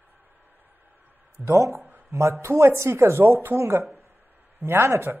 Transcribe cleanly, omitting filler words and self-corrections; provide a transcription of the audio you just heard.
Donc matoa atsika zao tonga mianatra.